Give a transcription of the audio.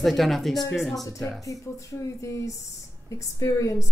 They don't have the experience of death. Take people through these experiences.